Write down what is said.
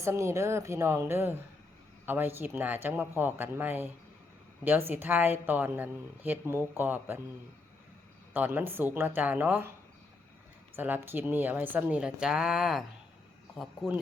ส่ำนี้เด้อพี่น้องเด้อ เอาไว้คลิปหน้าจั่งมาพ้อกันใหม่ เดี๋ยวสิถ่ายตอนนั้นเฮ็ดหมูกรอบ ตอนมันสุกเนาะจ้าเนาะ สำหรับคลิปนี้เอาไว้ส่ำนี้ละจ้า ขอบคุณ